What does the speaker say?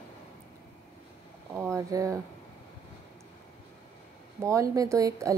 और मॉल में तो एक।